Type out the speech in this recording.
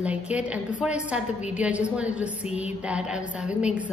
Like it. And before I start the video, I just wanted to see that I was having my exam.